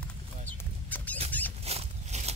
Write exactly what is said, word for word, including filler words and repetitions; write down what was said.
Nice.